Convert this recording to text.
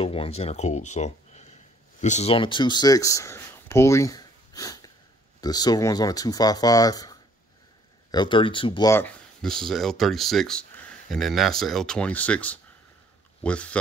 One's intercooled. So this is on a 2.6 pulley. The silver one's on a 255 L32 block. This is a L36, and then that's a L26 with